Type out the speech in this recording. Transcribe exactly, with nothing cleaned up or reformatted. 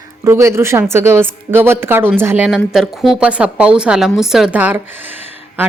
ऋग्वेद ऋषांकचं गवस गवत काढून झाल्यानंतर खूप असा पाऊस आला मुसळधार.